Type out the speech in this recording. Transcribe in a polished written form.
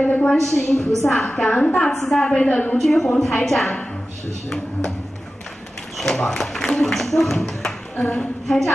的观世音菩萨，感恩大慈大悲的卢军宏台长。谢谢，说吧。我很激动，台长。